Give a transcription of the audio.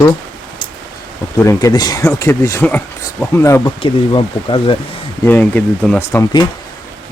O którym kiedyś wam wspomnę, albo kiedyś wam pokażę. Nie wiem, kiedy to nastąpi.